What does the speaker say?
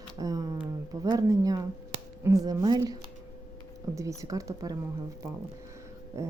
Повернення земель. От дивіться, карта перемоги впала.